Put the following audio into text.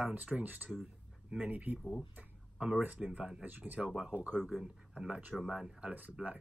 Sounds strange to many people. I'm a wrestling fan, as you can tell by Hulk Hogan and Macho Man, Aleister Black.